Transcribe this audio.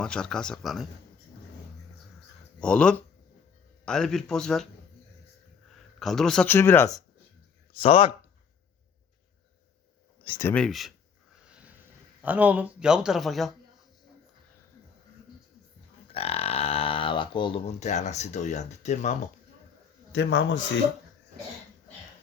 Aç arkaya saklanıyor. Oğlum. Hadi bir poz ver. Kaldır o saçını biraz. Salak. İstemeymiş. Hani oğlum gel bu tarafa gel. Aa, bak oğlumun te anası da uyandı. Te mamo. Te mamo si.